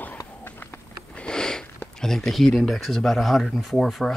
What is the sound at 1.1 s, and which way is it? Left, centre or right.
Sniff, centre.